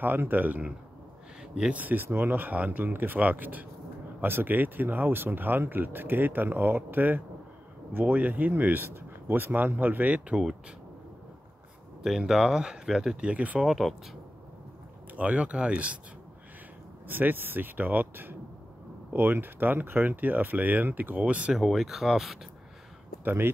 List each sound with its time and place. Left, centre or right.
0.0 s speech: right
12.0 s speech: centre
13.3 s speech: right
13.7 s speech: centre
15.1 s speech: right
17.1 s speech: right
21.5 s speech: centre
23.2 s speech: right